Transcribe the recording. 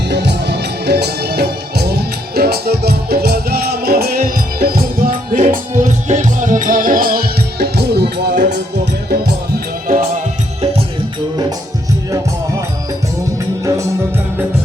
ওম ত্র্যম্বকং যজামহে সুগন্ধিং পুষ্টিবর্ধনম উর্বারুকমিব বন্দনাৎ মৃত্যুর্মুক্ষীয় মহা। ওম ত্র্যম্বকং।